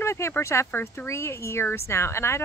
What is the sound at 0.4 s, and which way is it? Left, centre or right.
Speech, left.